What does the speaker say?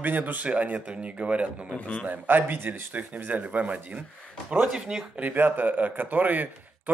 Глубине души они этого не говорят, но мы это знаем. Обиделись, что их не взяли в М1. Против них ребята, которые